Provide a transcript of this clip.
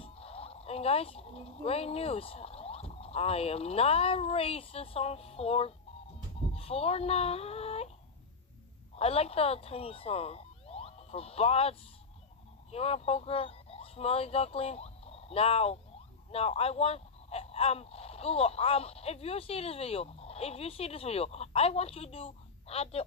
And guys, great news. I am not racist on Fortnite. I like the tiny song. For bots, General Poker, Smelly Duckling. Now I want, Google, if you see this video, I want you to do at the